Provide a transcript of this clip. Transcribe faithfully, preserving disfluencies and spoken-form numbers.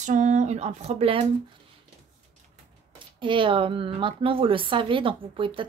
Un problème. Et euh, maintenant, vous le savez, donc vous pouvez peut-être